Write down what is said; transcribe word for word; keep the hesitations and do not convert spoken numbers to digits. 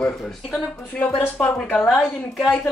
Ευχαριστώ. Ήτανε, φιλό, πέρασε πάρα πολύ καλά. Γενικά ήθελα.